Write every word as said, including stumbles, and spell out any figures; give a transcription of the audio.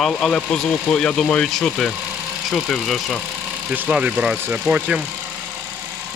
Але по звуку, я думаю, чути. Чути вже, що пішла вібрація. Потім.